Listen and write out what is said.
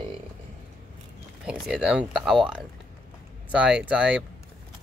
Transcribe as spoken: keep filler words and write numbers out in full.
平時就咁打橫，齋齋。